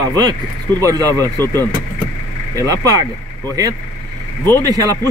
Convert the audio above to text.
Alavanca, escuta o barulho da alavanca soltando. Ela apaga, correto? Vou deixar ela